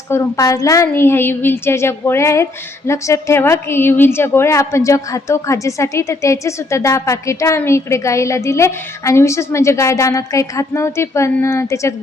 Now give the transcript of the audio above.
करून पाजला. आणि ह्या इविलच्या ज्या गोळ्या आहेत, लक्षात ठेवा की इविलच्या गोळ्या आपण ज्या खातो खाजेसाठी, तर त्याचेसुद्धा 10 पाकिटं आम्ही इकडे गाईला दिले. आणि विशेष म्हणजे गाय दानात काही खात नव्हती, पण त्याच्यात.